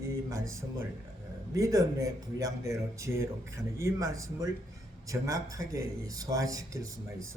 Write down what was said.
이 말씀을 믿음의 분량대로 지혜롭게 하는 이 말씀을 정확하게 소화시킬 수만 있으면.